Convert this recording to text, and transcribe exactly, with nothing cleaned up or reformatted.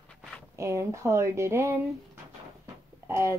and colored it in. Uh,